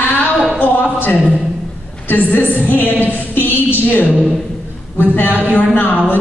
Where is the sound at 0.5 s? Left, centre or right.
Left.